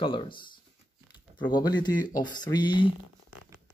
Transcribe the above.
Colors. Probability of 3.